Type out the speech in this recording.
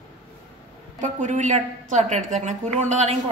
ഇപ്പോൾ കുരുവില്ലാത്തതായിട്ട് എടുത്തേക്കണേ. കുരു കൊണ്ടതാണെങ്കിൽ.